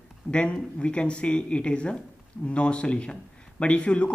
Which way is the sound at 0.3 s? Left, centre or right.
Centre.